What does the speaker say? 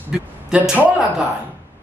The taller guy.